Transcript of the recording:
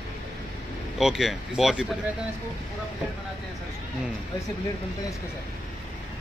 Okay, बहुत ही बढ़िया। रहता है, इसको पूरा ब्लेड बनाते हैं सर। ऐसे ब्लेड बनते हैं इसके सर।